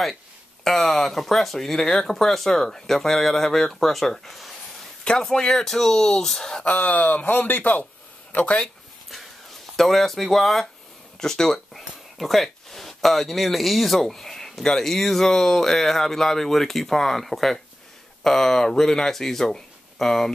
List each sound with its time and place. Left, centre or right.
0.7 s speech: centre
5.4 s speech: centre
6.6 s speech: left
8.3 s speech: left
9.8 s speech: centre